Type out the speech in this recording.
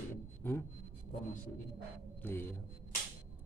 Hmm? Promosiin. Iya.